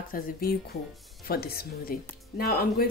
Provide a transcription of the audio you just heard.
Act as a vehicle for the smoothie. Now I'm going